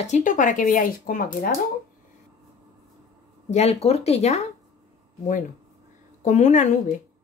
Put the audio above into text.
Cachito para que veáis cómo ha quedado. Ya el corte ya, bueno, como una nube.